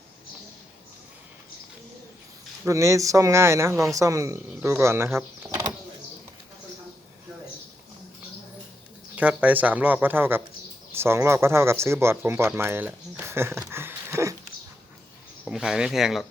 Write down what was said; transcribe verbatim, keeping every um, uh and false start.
รุ่นนี้ซ่อมง่ายนะ ลองซ่อมดูก่อนนะครับ ช็อตไปสามรอบก็เท่ากับสองรอบก็เท่ากับซื้อบอร์ดผมบอร์ดใหม่แหละ ผมขายไม่แพงหรอก